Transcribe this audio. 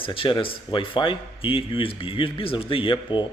Через Wi-Fi і USB. USB завжди є по.